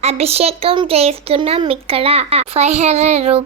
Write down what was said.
అభిషేకం చేస్తున్నాం ఇక్కడ. 500.